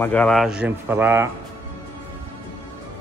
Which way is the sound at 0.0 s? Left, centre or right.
Centre.